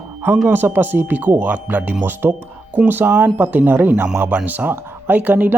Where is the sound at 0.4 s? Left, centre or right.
Right.